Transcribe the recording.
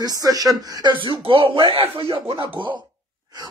This session, as you go, wherever you are going to go,